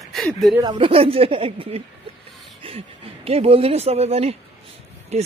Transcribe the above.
धेरै राम्रो मान्छे। केही बोलिदिनुहोस् तपाईँ पनि। केही।